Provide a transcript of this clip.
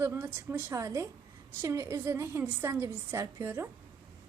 Buzdolabında çıkmış hali. Şimdi üzerine Hindistan cevizi serpiyorum.